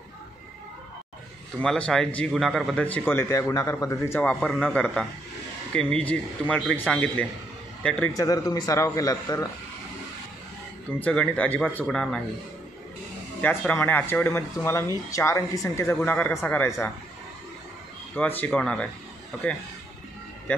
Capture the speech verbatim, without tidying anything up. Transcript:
तुम्हाला शाळेत जी गुणाकार पद्धत शिकवली त्या गुणाकार पद्धतीचा वापर न करता, ओके, मी जी तुम्हाला ट्रिक सांगितली त्या ट्रिकचा जर तुम्ही सराव केलात तर तुमचं गणित अजिबात चुकणार नाही. त्याचप्रमाणे आजच्या व्हिडिओमध्ये तुम्हाला मी चार अंकी संख्येचा गुणाकार कसा करायचा तो आज शिकवणार आहे. ओके.